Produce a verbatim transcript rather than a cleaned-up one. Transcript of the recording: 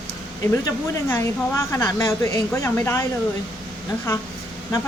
เอ๋ไม่รู้จะพูดยังไง เพราะว่าขนาดแมวตัวเองก็ยังไม่ได้เลยนะคะ